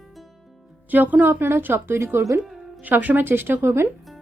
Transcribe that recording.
যখনও আপনারা চপ তৈরি করবেন সবসময় চেষ্টা করবেন।